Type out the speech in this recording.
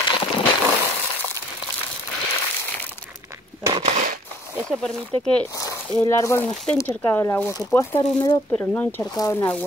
Eso permite que el árbol no esté encharcado en agua, que pueda estar húmedo pero no encharcado en agua.